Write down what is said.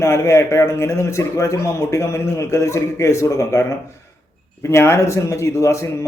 വേട്ടയാണ്. ഇങ്ങനെ നിങ്ങൾ ശരിക്കും പറഞ്ഞാൽ മമ്മൂട്ടി കമ്പനി നിങ്ങൾക്കത് ശരിക്കും കേസ് കൊടുക്കാം. കാരണം ഇപ്പം ഞാനൊരു സിനിമ ചെയ്തു, ആ സിനിമ.